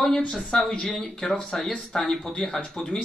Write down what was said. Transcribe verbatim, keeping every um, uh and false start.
Spokojnie przez cały dzień kierowca jest w stanie podjechać pod miejsce.